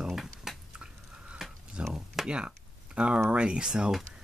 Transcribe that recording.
So yeah. Alrighty, so.